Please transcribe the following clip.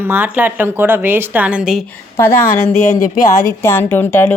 మాట్లాడటం కూడా వేస్ట్ ఆనంది, పద ఆనంది అని చెప్పి ఆదిత్య అంటూ ఉంటాడు.